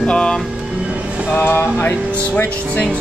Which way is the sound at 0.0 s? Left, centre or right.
Centre.